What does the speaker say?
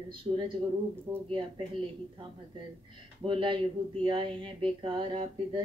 सूरज गरूब हो गया पहले ही था मगर। बोला यहूदी आए हैं बेकार आप इधर।